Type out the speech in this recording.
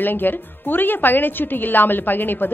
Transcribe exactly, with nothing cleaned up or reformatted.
இளைஞர் உரிய பயணச்சீட்டு இல்லாமல் பயணிப்பது.